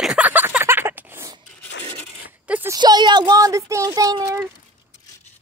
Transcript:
Just to show you how long this dang thing is.